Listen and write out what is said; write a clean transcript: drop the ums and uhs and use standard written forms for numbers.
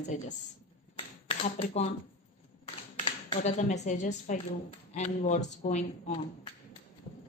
Messages. Capricorn, what are the messages for you and what's going on?